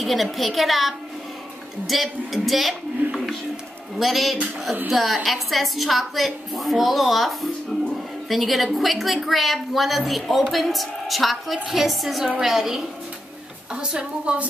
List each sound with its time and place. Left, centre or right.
0.0 s a woman's voice: centre
13.7 s a woman's voice: right